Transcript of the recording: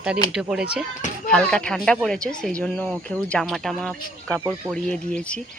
তাড়াতাড়ি উঠে পড়েছে, হালকা ঠান্ডা পড়েছে, সেই জন্য ওকেও জামা টামা কাপড় পরিয়ে দিয়েছি।